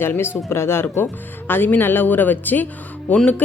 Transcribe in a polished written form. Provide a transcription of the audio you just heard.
செஞ்சாலுமே சூப்பராக தான் இருக்கும். அதையுமே நல்லா ஊற வச்சு 1க்கு